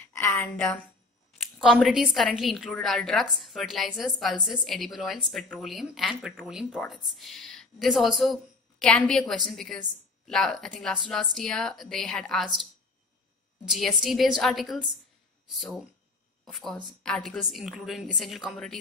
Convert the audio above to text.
And commodities currently included are drugs, fertilizers, pulses, edible oils, petroleum and petroleum products. This also can be a question because I think last to last year they had asked GST based articles. So of course, articles included in essential commodities.